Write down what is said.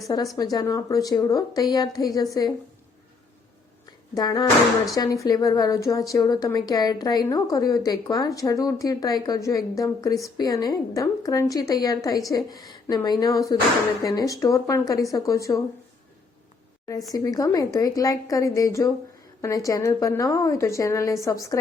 સરસ મજાનો આપણો ચેવડો તૈયાર થઈ જશે. ધાણા અને મરચાંની ફ્લેવરવાળો જો આ ચેવડો તમે ક્યારેય ટ્રાય ન કર્યો હોય તો એકવાર જરૂરથી ટ્રાય કરજો. એકદમ ક્રિસ્પી અને એકદમ ક્રન્ચી તૈયાર થાય છે અને મહિનાઓ સુધી તમે તેને સ્ટોર પણ કરી શકો છો. રેસીપી ગમે તો એક લાઇક કરી દેજો અને ચેનલ પર નવા હોય તો ચેનલને સબસ્ક્રાઈબ.